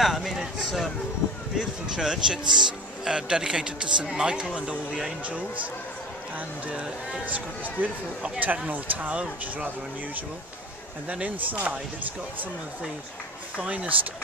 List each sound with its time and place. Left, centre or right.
0.0 s a man's voice: centre
7.2 s speech: right
11.1 s speech: right
13.6 s speech: right